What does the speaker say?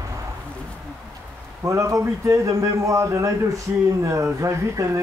Pour le comité de mémoire de l'Indochine, j'invite.